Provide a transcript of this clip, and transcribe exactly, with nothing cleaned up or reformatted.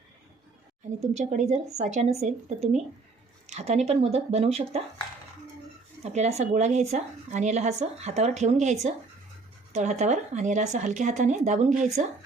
आणि तुमच्याकडे जर साचा नसेल तर तुम्ही हाताने पण मोदक बनवू शकता. आपल्याला असा गोळा घ्यायचा आणि याला असं हातावर ठेवून घ्यायचं, तळहातावर, आणि याला असं हलक्या हाताने दाबून घ्यायचं.